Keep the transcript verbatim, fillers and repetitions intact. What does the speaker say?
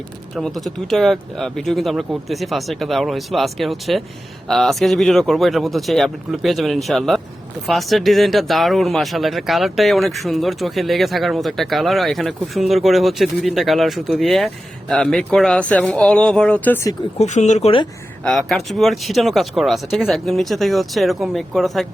এটার মধ্যে হচ্ছে দুইটা ভিডিও কিন্তু আমরা করতেছি। ফার্স্টে একটা দেওয়া হয়েছিল, আজকে হচ্ছে আজকে যে ভিডিওটা করবো এটার মধ্যে হচ্ছে এই আপডেটগুলো পেয়ে যাবেন ইনশাআল্লাহ। তো ফার্স্টের ডিজাইনটা দারুণ মাশাআল্লাহ, এটার কালারটাই অনেক সুন্দর, চোখে লেগে থাকার মতো একটা কালার। এখানে খুব সুন্দর করে হচ্ছে দুই তিনটা কালার সুতো দিয়ে মেক করা আছে এবং অল ওভার হচ্ছে খুব সুন্দর করে কারচুপি ওয়ার্ক ছিটানো কাজ করা আছে, ঠিক আছে। একদম নিচে থেকে হচ্ছে এরকম মেক করা থাকবে।